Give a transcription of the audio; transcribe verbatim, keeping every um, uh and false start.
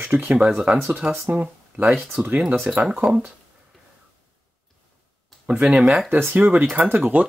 Stückchenweise ranzutasten, leicht zu drehen, dass ihr rankommt. Und wenn ihr merkt, der ist hier über die Kante gerutscht,